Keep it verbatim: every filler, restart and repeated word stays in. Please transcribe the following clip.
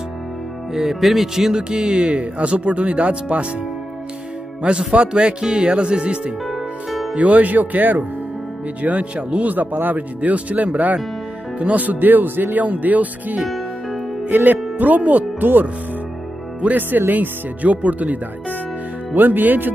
é, permitindo que as oportunidades passem. Mas o fato é que elas existem. E hoje eu quero, mediante a luz da palavra de Deus, te lembrar que o nosso Deus, ele é um Deus que ele é promotor por excelência de oportunidades. O ambiente